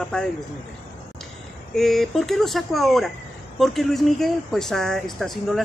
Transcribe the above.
Papá de Luis Miguel. ¿Por qué lo saco ahora? Porque Luis Miguel pues está haciendo la